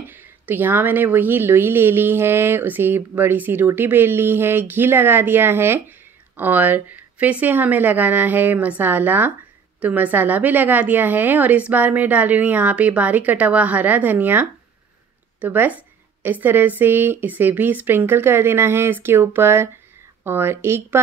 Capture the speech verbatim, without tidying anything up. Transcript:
तो यहाँ मैंने वही लोई ले ली है, उसे बड़ी सी रोटी बेल ली है, घी लगा दिया है और फिर से हमें लगाना है मसाला। तो मसाला भी लगा दिया है और इस बार मैं डाल रही हूँ यहाँ पे बारीक कटा हुआ हरा धनिया। तो बस इस तरह से इसे भी स्प्रिंकल कर देना है इसके ऊपर। और एक बार।